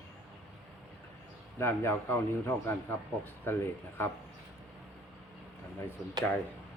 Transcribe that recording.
ด้ามยาว 9 นิ้วเท่ากันครับปกสแตนเลสนะครับ ท่านใดสนใจ